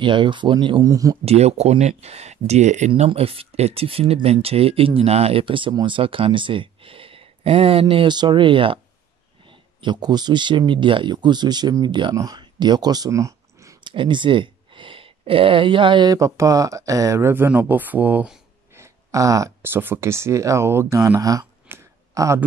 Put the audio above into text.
Yarefoɔ ne wɔn hu deɛ ɛkɔ ne deɛ ɛnam atifi ne bɛnkyɛeɛ nyinaa yɛpɛ sɛ mo nsa ka ne sɛ, ne yɛsɔre a yɛkɔ social media no, deɛ ɛkɔ so no ɛne sɛ yɛayɛ papa Reverend Ɔbɔfoɔ a sɔfo kɛseɛ a ɔwɔ Ghana ha a.